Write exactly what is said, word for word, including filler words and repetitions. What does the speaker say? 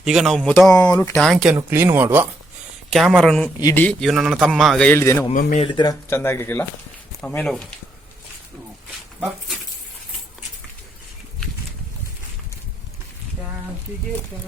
ಈಗ ನಾವು ಮೊದಲು ಟ್ಯಾಂಕಿಯನ್ನು ಕ್ಲೀನ್ ಮಾಡುವ. ಕ್ಯಾಮರನ್ನು ಇಡೀ ಇವನು ನನ್ನ ತಮ್ಮ, ಆಗ ಹೇಳಿದ್ದೇನೆ, ಒಮ್ಮೊಮ್ಮೆ ಹೇಳಿದ್ರೆ ಚಂದ ಆಗ್ಲಿಕ್ಕಿಲ್ಲ. ಆಮೇಲೆ ಹೋಗು. ಬಾ. ಟ್ಯಾಂಕಿಗೆ.